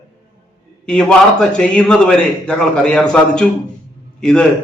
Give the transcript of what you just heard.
ഈ വാർത്ത ചെയ്യുന്നത് വരെ ഞങ്ങൾക്കറിയാൻ സാധിച്ചു. ഇത്.